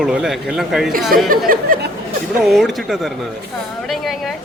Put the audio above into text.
അല്ലേ? എല്ലാം കഴിച്ച് ഇവിടെ ഓടിച്ചിട്ടാ തരണത്. അവിടെ ഇങ്ങനെ ഇങ്ങനെ.